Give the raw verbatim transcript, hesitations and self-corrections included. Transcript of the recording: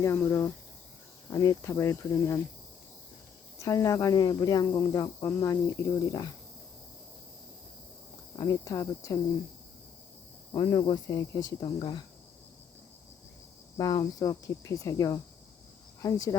일념으로 아미타불 부르면 찰나간에 무량공덕 원만히 이루리라. 아미타 부처님 어느 곳에 계시던가 마음속 깊이 새겨 환실한.